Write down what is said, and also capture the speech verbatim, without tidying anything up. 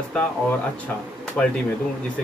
सस्ता और अच्छा क्वालिटी में दूँ, जिससे।